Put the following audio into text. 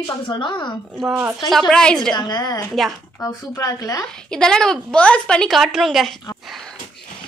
பார்க்க சொல்லலாம். சர்ப்ரைஸ்டு. யா, சூப்பரா இருக்குல்ல? இதெல்லாம் நம்ம பர்ஸ்ட் பண்ணி காட்டுறோங்க.